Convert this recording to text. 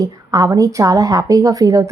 అవని చాలా హ్యాపీగా ఫీల్ అవుతుంది.